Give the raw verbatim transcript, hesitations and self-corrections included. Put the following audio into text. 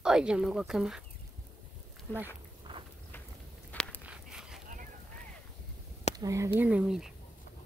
Ay, ya me voy a quemar. Bye. Allá viene, mire.